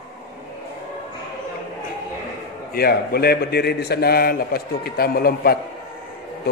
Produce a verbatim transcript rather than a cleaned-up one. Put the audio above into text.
Ya, boleh berdiri di sana, lepas tu kita melompat.